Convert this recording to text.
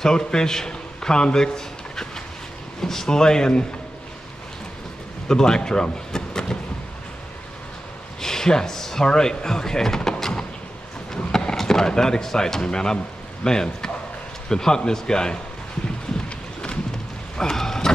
Toadfish convict slaying the black drum. Yes, all right, okay. All right, that excites me, man. Been hunting this guy.